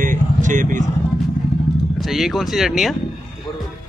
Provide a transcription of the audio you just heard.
6 piece. अच्छा, ये कौन सी चटनी है?